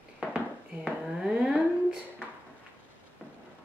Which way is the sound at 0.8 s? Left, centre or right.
Centre.